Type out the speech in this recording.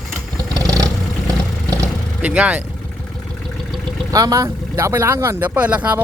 ติดง่าย เอามา เดี๋ยวเอาไปล้างก่อน เดี๋ยวเปิดราคา